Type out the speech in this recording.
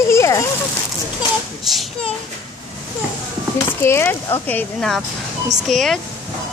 Here. You scared? Okay, enough. You scared?